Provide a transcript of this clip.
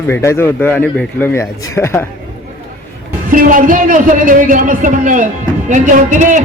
भेटायचं होतं आणि भेटलो मी आज. श्री वाघजाई नवसरे देवी ग्रामस्थ मंडळ यांच्या वतीने.